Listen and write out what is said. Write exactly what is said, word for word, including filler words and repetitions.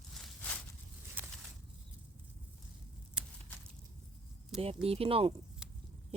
แดดดีพี่น้อง